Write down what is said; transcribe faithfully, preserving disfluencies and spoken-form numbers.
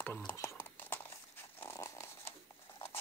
По носу.